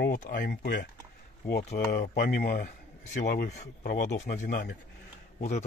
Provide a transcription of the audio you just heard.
Провод АМП. Вот, помимо силовых проводов на динамик. Вот это.